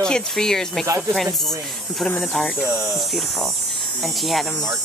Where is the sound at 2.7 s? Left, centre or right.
Right.